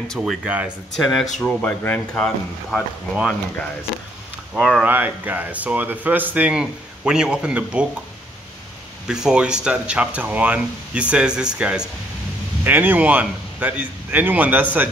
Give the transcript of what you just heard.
Into it, guys. The 10x Rule by Grant Cardone, part 1, guys. All right, guys. So the first thing when you open the book, before you start chapter 1, he says this, guys. Anyone that